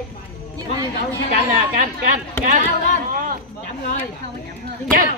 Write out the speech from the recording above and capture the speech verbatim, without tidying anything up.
Canh nè, canh, canh, canh. Chậm rồi. Canh.